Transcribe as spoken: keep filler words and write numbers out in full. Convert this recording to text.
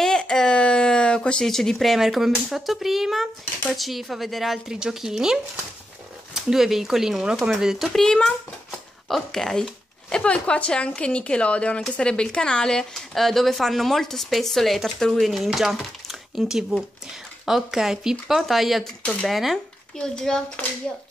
E eh, qua ci dice di premere come abbiamo fatto prima. Qua ci fa vedere altri giochini, due veicoli in uno come vi ho detto prima. Ok. E poi qua c'è anche Nickelodeon, che sarebbe il canale eh, dove fanno molto spesso le tartarughe ninja in tivù. Ok, Pippo taglia tutto bene. Io ho già tagliato.